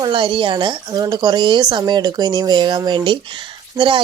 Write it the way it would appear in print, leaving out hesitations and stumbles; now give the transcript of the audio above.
ഉള്ള അരിയാണ്, അതുകൊണ്ട് കുറേ സമയം എടുക്കും ഇനിയും വേകാൻ വേണ്ടി. അന്നേരം.